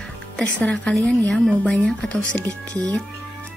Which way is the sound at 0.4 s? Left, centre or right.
Centre.